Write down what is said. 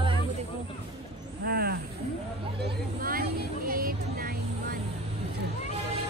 वो देखो। हाँ। 1891।